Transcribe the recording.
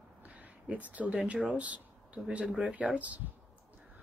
It's still dangerous to visit graveyards.